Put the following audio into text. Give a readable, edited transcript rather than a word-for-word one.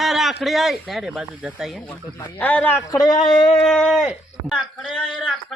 રાખડી આઈ. લે બાજુ જતા આઈએ. એ રાખડી આઈ, રાખડી આઈ, રાખડી.